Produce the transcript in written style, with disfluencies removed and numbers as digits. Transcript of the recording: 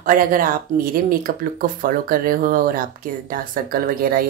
और अगर आप मेरे मेकअप लुक को फॉलो कर रहे हो और आपके डार्क सर्कल वगैरह।